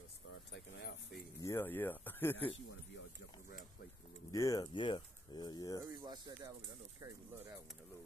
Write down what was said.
Start taking her out feeding. Yeah. Now she want to be all jumping around, play for the little. Yeah. The reason why I said that one, because I know Kerry would love that one, the little.